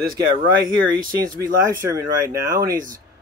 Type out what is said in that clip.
This guy right here, he seems to be live streaming right now, and he's